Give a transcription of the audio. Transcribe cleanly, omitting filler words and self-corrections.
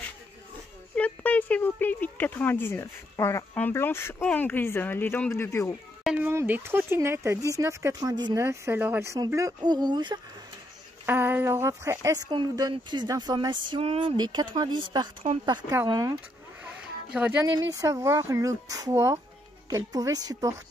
Le prix, s'il vous plaît, 8,99. Voilà, en blanche ou en grise, les lampes de bureau. Également des trottinettes à 19,99. Alors elles sont bleues ou rouges. Alors après, est-ce qu'on nous donne plus d'informations? Des 90 par 30 par 40. J'aurais bien aimé savoir le poids qu'elle pouvait supporter.